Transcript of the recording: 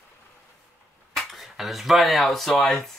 And it's raining outside.